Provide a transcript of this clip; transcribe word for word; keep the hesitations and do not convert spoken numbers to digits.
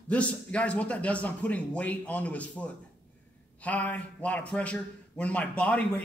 This, guys, what that does is I'm putting weight onto his foot. High, a lot of pressure. When my body weight